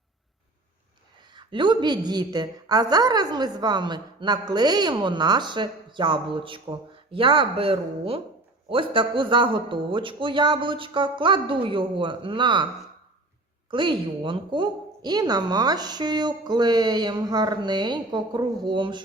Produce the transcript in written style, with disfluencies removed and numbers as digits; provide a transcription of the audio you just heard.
Любі діти, а зараз ми з вами наклеїмо наше яблучко. Я беру ось таку заготовочку яблучка, кладу його на клейонку і намащую клеєм гарненько кругом.